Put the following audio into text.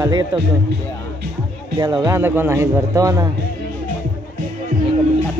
Dialogando con la Gilbertona.